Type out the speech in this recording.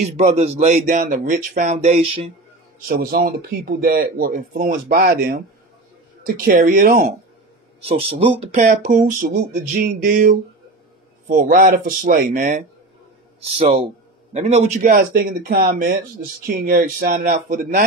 These brothers laid down the rich foundation, so it's on the people that were influenced by them to carry it on. So salute to Papoose, salute to Gene Deal for Rider for Slay, man. So let me know what you guys think in the comments. This is King Eric signing out for the night.